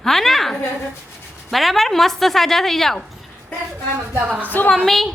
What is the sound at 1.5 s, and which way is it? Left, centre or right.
A woman's voice, centre.